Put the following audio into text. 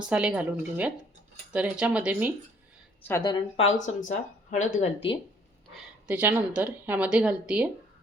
मसाले घालून घेऊयात. तर ह्याच्यामध्ये मी साधारण पाव चमचा हळद घालते. त्याच्यानंतर ह्यामध्ये घालते.